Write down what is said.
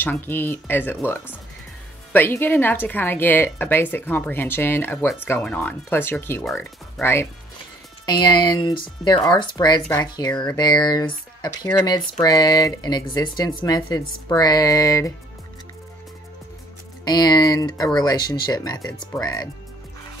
Chunky as it looks. But you get enough to kind of get a basic comprehension of what's going on, plus your keyword, right? And there are spreads back here. There's a pyramid spread, an existence method spread, and a relationship method spread.